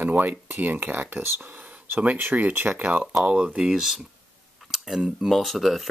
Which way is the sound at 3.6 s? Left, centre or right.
Centre.